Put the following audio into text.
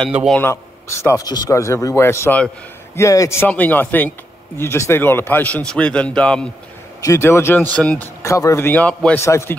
And the walnut stuff just goes everywhere. So, yeah, it's something I think you just need a lot of patience with and due diligence and cover everything up, wear safety.